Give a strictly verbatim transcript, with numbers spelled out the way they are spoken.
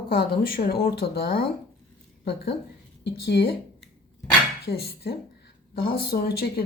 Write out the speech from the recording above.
Avokadomu şöyle ortadan bakın ikiye kestim. Daha sonra çekirdek.